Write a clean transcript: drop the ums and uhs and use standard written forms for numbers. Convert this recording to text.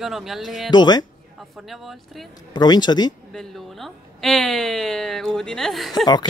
Mi alleno. Dove? A Forni Avoltri. Provincia di? Belluno. E Udine. Ok.